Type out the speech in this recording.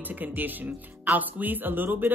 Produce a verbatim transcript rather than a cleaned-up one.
To condition. I'll squeeze a little bit